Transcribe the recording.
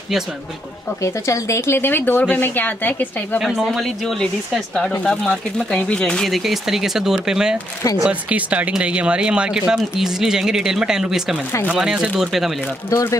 Yes ma'am, बिल्कुल। Okay, तो चल देख लेते हैं भाई 2 रुपए में क्या आता है, किस टाइप का पर्स है। नॉर्मली जो लेडीज का स्टार्ट होता है, आप मार्केट में कहीं भी जाएंगे, देखिए इस तरीके से 2 रुपए में पर्स की स्टार्टिंग रहेगी हमारे। ये मार्केट में आप इजीली जाएंगे, रिटेल में 10 रुपीज का मिलता है, हमारे यहाँ से 2 रुपए का मिलेगा। 2 रुपए।